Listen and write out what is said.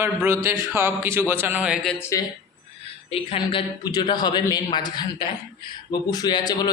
ব্রতের সব কিছু গোছানো হয়ে গেছে। এইখানকার পুজোটা হবে মেন মাঝখানটায়। গপু শুয়ে আছে বলে।